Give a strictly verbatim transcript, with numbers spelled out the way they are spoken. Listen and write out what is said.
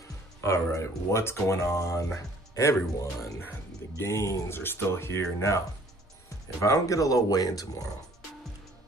All right, what's going on, everyone? The gains are still here now. If I don't get a low weigh-in tomorrow,